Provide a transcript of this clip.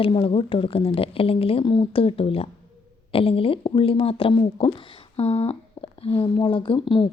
മുളകും ഇട്ട് കൊടുക്കുന്നുണ്ട്. അല്ലെങ്കിൽ മൂത്ത് കിട്ടില്ല, അല്ലെങ്കിൽ ഉള്ളി മാത്രം മൂക്കും, മുളക്.